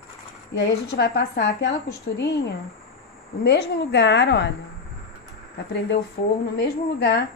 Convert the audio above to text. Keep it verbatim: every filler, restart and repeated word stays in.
E aí, a gente vai passar aquela costurinha no mesmo lugar, olha. Pra prender o forro no mesmo lugar.